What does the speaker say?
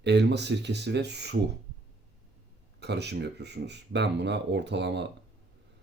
Elma sirkesi ve su karışım yapıyorsunuz. Ben buna ortalama